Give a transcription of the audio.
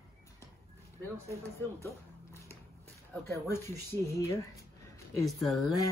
Ik ben nog steeds aan het filmen, toch? Okay, what you see here is the last.